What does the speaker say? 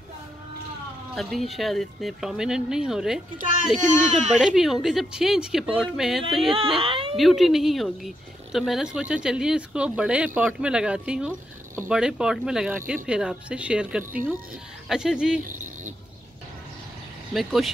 अभी शायद इतने प्रोमिनेंट नहीं हो रहे, लेकिन ये जब बड़े भी होंगे, जब 6 इंच के पॉट में है तो ये इतने ब्यूटी नहीं होगी। तो मैंने सोचा चलिए इसको बड़े पॉट में लगाती हूँ और बड़े पॉट में लगा के फिर आपसे शेयर करती हूँ। अच्छा जी, मैं कोशिश।